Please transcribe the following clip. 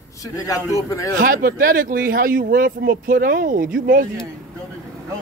Shit, they got threw up in the air. Hypothetically, how you run from a put on? You most.